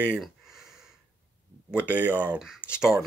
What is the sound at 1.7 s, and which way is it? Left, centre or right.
Speech, centre.